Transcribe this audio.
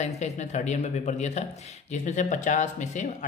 science का इसने third year में पेपर दिया था, जिसमें से 50 में से